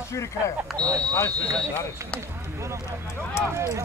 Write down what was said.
Шири крајот. Ајде.